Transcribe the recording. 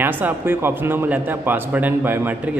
यहाँ से आपको एक ऑप्शन मिल जाता है password and biometric.